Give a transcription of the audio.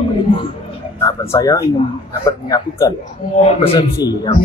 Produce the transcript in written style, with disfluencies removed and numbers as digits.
Harapan saya ingin dapat menyatukan persepsi yang